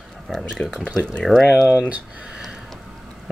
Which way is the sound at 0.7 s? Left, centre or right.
Centre.